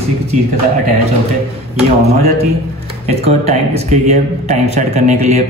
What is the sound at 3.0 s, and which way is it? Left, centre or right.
Speech, right.